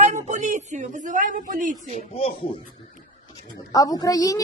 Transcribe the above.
Визиваємо поліцію, визиваємо поліцію. Похуй. А в Україні